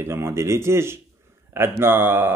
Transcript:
Règlement des litiges. عندنا.